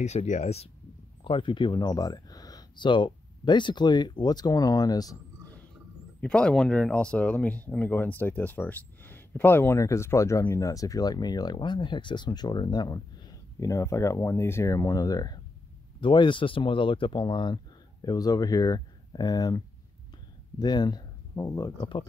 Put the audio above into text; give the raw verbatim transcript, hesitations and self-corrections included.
He said, yeah, it's quite a few people know about it. So basically what's going on is you're probably wondering also, let me, let me go ahead and state this first. You're probably wondering, 'cause it's probably driving you nuts. If you're like me, you're like, why in the heck's this one shorter than that one? You know, if I got one of these here and one over there. The way the system was, I looked up online, it was over here, and then, oh look, a puppy.